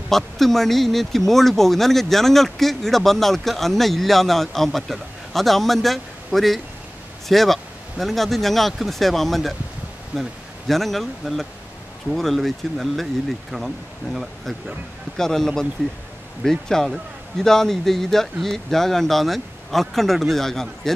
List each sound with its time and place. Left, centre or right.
0.1 s speech: centre
15.1 s speech: centre